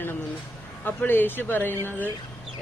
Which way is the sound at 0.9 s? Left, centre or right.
Left.